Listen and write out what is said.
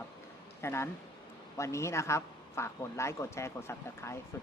ฉะนั้น วันนี้นะครับ ฝากกดไลค์กดแชร์กด Subscribe สุด